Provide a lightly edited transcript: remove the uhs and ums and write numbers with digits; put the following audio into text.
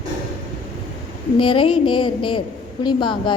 நிரை நேர் நேர் புளிமாங்காய்.